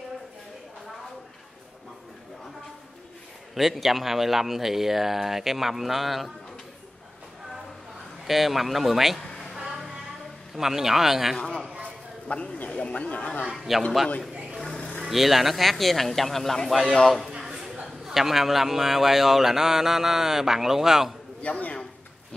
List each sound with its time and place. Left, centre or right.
3.5 s a man's voice: centre
8.3 s speech: centre
9.7 s a sound: centre
10.5 s a man's voice: centre
11.3 s a man's voice: centre; by 13.5 s left
13.5 s a sound: centre
14.5 s music: centre
15.0 s speech: centre
17.4 s a sound: centre
18.0 s a man's voice: centre
21.4 s speech: left